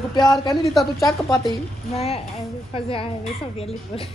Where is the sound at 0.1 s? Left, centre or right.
Centre.